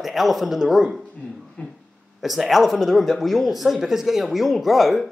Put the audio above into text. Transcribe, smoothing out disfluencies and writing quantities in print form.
The elephant in the room. It's the elephant in the room that we all see, because we all grow.